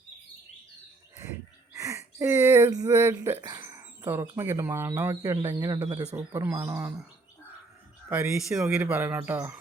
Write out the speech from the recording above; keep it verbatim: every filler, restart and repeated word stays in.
എന്നിട്ട് തുറക്കുന്നൊക്കെ ഉണ്ട്, മണമൊക്കെ ഉണ്ട്. എങ്ങനെയുണ്ടെന്നറിയോ? സൂപ്പർ മണമാണ്. പരീക്ഷിച്ച് നോക്കിയിട്ട് പറയണം കേട്ടോ.